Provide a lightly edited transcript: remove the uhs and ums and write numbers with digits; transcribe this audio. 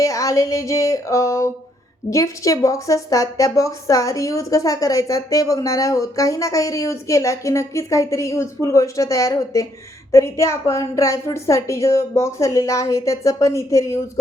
आलेले जे गिफ्टचे बॉक्स असतात त्या बॉक्सचा रियूज कसा करायचा ते बघणार आहोत. काही ना काही रियूज केला की नक्कीच काहीतरी युजफुल गोष्ट तयार होते. तर इथे आपण ड्रायफ्रूटसाठी जो बॉक्स आलेला आहे त्याचा पण इथे रियूज.